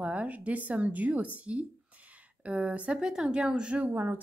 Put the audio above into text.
Des sommes dues aussi. Ça peut être un gain au jeu ou un